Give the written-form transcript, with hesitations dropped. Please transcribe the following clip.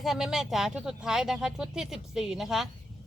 ค่ะแม่แม่จ๋าชุดสุดท้ายนะคะ ชุดที่14นะคะ